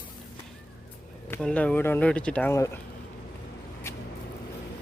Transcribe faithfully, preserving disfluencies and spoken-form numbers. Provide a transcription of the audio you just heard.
நல்ல வீடு ஒன்று இடிச்சிட்டாங்க.